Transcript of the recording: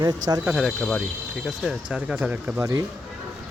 4 কাঠার একটা বাড়ি, ঠিক আছে, 4 কাঠার একটা বাড়ি।